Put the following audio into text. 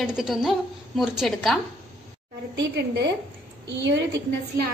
എടുത്തിട്ടൊന്ന് മുറിച്ചെടുക്കാം. പരത്തിയിട്ടുണ്ട്. ഈ ഒരു തിക്നെസ്സിലാണ്.